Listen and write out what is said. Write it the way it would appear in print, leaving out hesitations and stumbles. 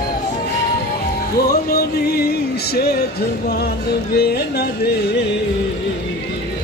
কোন নিষেধ মানবে না রে।